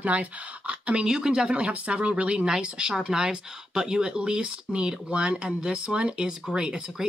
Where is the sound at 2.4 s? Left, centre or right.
Centre.